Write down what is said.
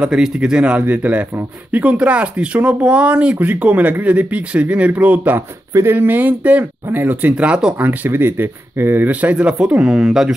Caratteristiche generali del telefono. I contrasti sono buoni, così come la griglia dei pixel viene riprodotta fedelmente, pannello centrato, anche se vedete il resize della foto non dà.